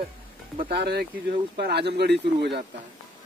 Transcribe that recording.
बता रहे हैं कि जो है उस पर आजमगढ़ ही शुरू हो जाता है।